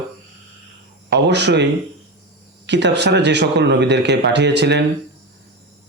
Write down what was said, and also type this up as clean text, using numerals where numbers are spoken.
অবশ্যই কিতাব ছাড়া যে সকল নবীদেরকে পাঠিয়েছিলেন।